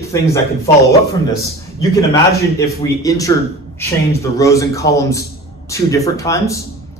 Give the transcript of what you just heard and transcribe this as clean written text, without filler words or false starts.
Things that can follow up from this, you can imagine if we interchange the rows and columns two different times.